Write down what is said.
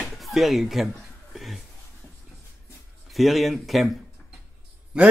Feriencamp. Feriencamp.